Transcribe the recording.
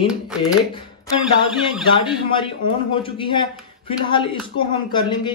3 1 डाल दिए, गाड़ी हमारी ऑन हो चुकी है। फिलहाल इसको हम कर लेंगे।